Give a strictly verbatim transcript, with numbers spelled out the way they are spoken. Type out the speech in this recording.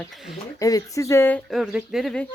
Evet, size ördekleri ve